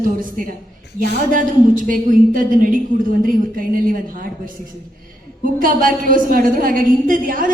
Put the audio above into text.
ತೋರಿಸ್ತೀರಾ. ಯಾವ್ದಾದ್ರೂ ಮುಚ್ಚಬೇಕು, ಇಂಥದ್ದು ನಡಿಕೂಡ್ದು ಅಂದ್ರೆ ಇವ್ರ ಕೈನಲ್ಲಿ ಒಂದು ಹಾಡು ಬರ್ಸಿ ಸರ್. ಹುಕ್ಕಾ ಬಾರ್ ಕ್ಲೋಸ್ ಮಾಡಿದ್ರು. ಹಾಗಾಗಿ ಇಂಥದ್ದು ಯಾವ್ದು.